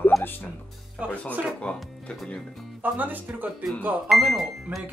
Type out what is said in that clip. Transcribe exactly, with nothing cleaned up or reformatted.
なんで知ってんの？やっぱりその曲は結構有名な。あ、なんで知ってるかっていうか、雨の名曲。